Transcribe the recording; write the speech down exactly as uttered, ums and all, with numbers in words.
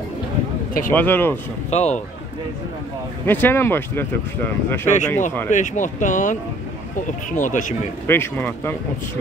Bazar olsun. Sağ ol. Neçə ilə başlayır ata quşlarımız? Aşağıdan yuxarı. beş manatdan otuz manata kimi. beş manatdan otuz.